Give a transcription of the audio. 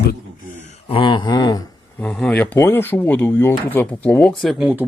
Ага, я поняв, що воду, його тут поплавок, це як то.